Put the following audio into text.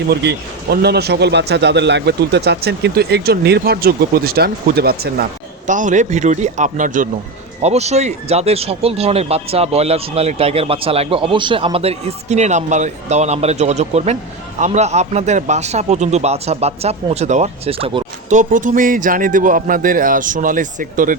মুরগি, অন্যান্য সকল বাচ্চা যাদের লাগবে তুলতে চাচ্ছেন কিন্তু একজন নির্ভরযোগ্য প্রতিষ্ঠান খুঁজে পাচ্ছেন না, তাহলে ভিডিওটি আপনার জন্য। অবশ্যই যাদের সকল ধরনের বাচ্চা, ব্রয়লার, সোনালি, টাইগার বাচ্চা লাগবে, অবশ্যই আমাদের স্ক্রিনে নাম্বার দেওয়া নাম্বারে যোগাযোগ করবেন। আমরা আপনাদের বাসা পর্যন্ত বাচ্চা পৌঁছে দেওয়ার চেষ্টা করব। তো প্রথমেই জানিয়ে দেবো আপনাদের সোনালি সেক্টরের।